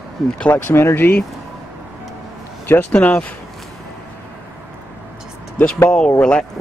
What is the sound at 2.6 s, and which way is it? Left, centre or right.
Speech, left.